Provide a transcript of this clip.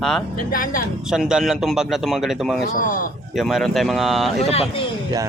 Ha? 100 lang. 100 lang tong bag na to mga ganito mga guys. Oo. Yan, mayroon tayong mga ito pa. Yan.